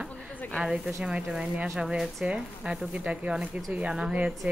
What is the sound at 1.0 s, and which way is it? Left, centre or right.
Speech, centre.